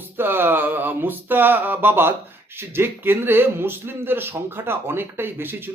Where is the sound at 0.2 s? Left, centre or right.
Right.